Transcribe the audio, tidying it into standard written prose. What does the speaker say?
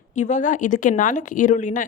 ಇವಾಗ ಇದಕ್ಕೆ 4 ಈರುಳ್ಳಿನ.